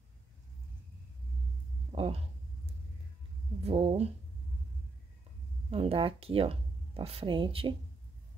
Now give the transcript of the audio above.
Ó, vou andar aqui, ó, pra frente.